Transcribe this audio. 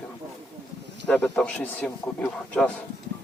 Дебет там 6-7 кубів в час.